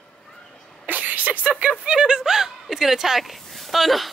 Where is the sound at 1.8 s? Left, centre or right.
Right.